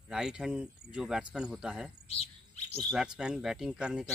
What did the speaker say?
Right hand जो batsman होता है उस बैट्समैन बैटिंग करने का।